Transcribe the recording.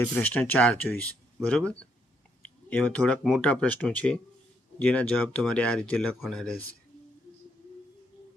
પ્રશ્ન 4 જોઈશ, બરોબર? એમાં થોડાક મોટા પ્રશ્નો છે, જેના જવાબ તમારે આ રીતે લખવાના રહેશે.